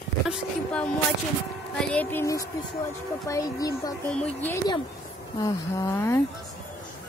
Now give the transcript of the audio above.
Ножки помочим, полепим из песочка, поедим, пока мы едем. Ага.